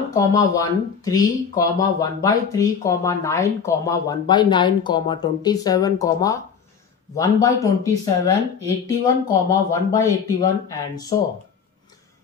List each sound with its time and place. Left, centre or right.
0.1 s speech: centre